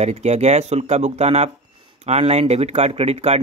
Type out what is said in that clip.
किया गया है। शुल्क का भुगतान आप online debit card, credit card,